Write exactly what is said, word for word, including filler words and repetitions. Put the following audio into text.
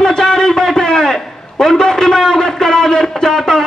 कर्मचारी बैठे हैं, उनको भी मैं अवगत करा देना चाहता हूं।